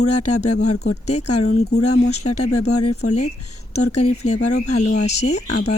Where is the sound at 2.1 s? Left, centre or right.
Left.